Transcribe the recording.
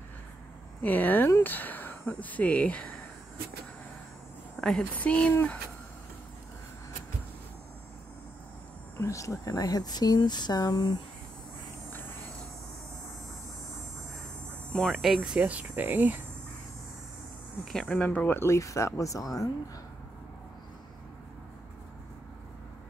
And let's see. I had seen, I'm just looking, I had seen some more eggs yesterday. I can't remember what leaf that was on.